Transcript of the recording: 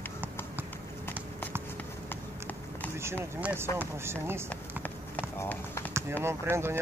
Vicino di me sei un professionista. No. Io non prendo neanche.